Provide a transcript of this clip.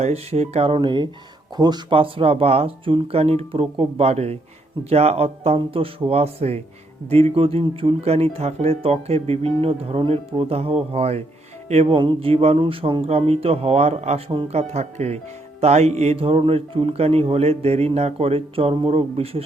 সে কারণে খোসপাঁচড়া বা চুলকানির প্রকোপ বাড়ে, যা অত্যন্ত সোয়াশে। দীর্ঘদিন চুলকানি থাকলে ত্বকে বিভিন্ন ধরনের প্রদাহ হয় এবং জীবাণু সংক্রামিত হওয়ার আশঙ্কা থাকে। তাই এ ধরনের চুলকানি হলে দেরি না করে চর্মরোগ বিশেষ।